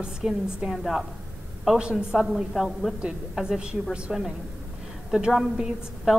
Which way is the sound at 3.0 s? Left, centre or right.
Centre.